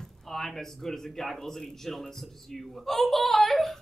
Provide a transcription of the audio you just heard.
I'm as good as a gaggle as any gentleman such as you. Oh my!